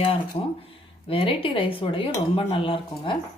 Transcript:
இருக்கும். வெரைட்டி ரைஸோடையும் ரொம்ப நல்லா இருக்குங்க.